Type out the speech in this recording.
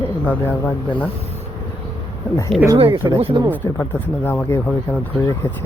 এভাবে আর রাখবে না। বুঝতে পারতেছে না যে আমাকে এভাবে কেন ধরে রেখেছে।